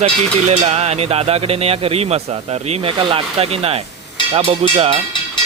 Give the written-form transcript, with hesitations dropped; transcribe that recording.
Kit इलेला आणि दादाकडे ना एक रीम असा. आता रीम हेका लागता की नाही ता बघूचा.